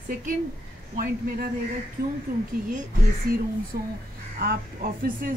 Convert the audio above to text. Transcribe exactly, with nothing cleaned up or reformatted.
Second point मेरा रहेगा क्यों, क्योंकि ये एसी रूम्स हों, आप ऑफिसेज।